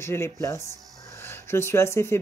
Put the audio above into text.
J'ai les places. Je suis assez.